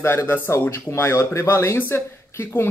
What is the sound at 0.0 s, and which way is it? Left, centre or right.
Speech, left.